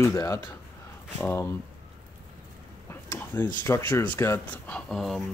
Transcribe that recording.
Do that. The structure's got